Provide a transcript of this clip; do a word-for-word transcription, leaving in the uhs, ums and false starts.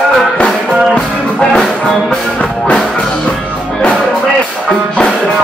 Out of my he was out.